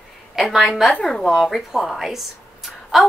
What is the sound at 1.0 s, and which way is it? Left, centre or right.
Speech, centre.